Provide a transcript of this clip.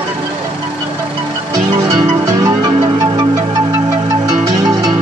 (no speech)